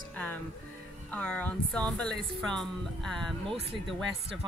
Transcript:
Our ensemble is from mostly the west of